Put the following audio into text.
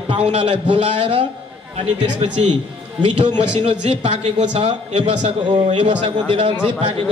पाहुनालाई बोलाएर अनि त्यसपछि मिठो मसिनो जे पाकेको छ एमसाको दिन जे पाकेको।